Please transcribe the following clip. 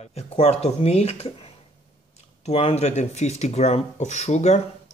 A quart of milk, 250 grams of sugar,